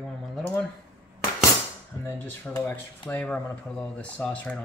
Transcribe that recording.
One little one. And then just for a little extra flavor, I'm going to put a little of this sauce right on.